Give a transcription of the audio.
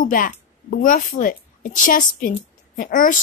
Bat, a Rufflet, a Chespin, an Ursaring.